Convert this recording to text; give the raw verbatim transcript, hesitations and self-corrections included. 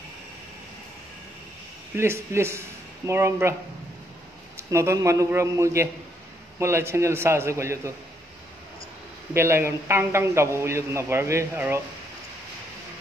Please, please, মৰম পৰা নতুন মানুহবোৰৰ মই কে মোৰ channel চাই আছে ক'লেতো বেল আইকন টাং টাং দাব বুলি নাপাৰবি আৰু।